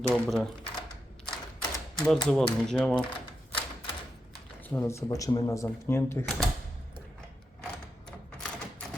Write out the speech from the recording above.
Dobre. Bardzo ładnie działa. Zaraz zobaczymy na zamkniętych.